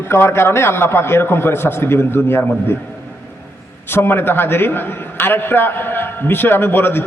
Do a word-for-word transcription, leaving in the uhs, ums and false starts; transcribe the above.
খাওয়ার কারণে আল্লাহ পাক এরকম করে শাস্তি দিবেন দুনিয়ার মধ্যে। সম্মানিত হাজিরিন, আরেকটা বিষয় আমি বলে দিচ্ছি।